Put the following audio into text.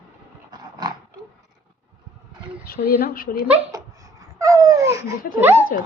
সরিয়ে নাও, সরিয়ে নাও। দেখেছো, দেখেছো?